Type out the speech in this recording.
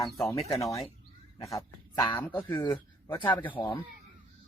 2เม็ดจะน้อย นะครับ3ก็คือรสชาติมันจะหอม